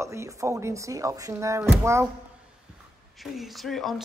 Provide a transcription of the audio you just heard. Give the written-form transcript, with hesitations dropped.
Got the folding seat option there as well. Show you through onto